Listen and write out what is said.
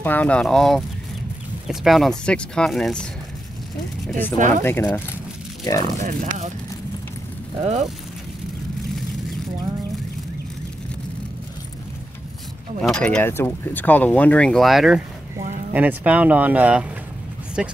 Found on all, it's found on 6 continents. If it's the one I'm thinking of. Yeah, it is. They're loud. Oh. Wow. Oh my God. Okay, yeah, it's called a wandering glider. Wow. And it's found on 6